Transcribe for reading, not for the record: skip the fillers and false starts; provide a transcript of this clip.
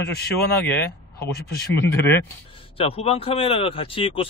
좀 시원하게 하고 싶으신 분들은, 자, 후방 카메라가 같이 있고.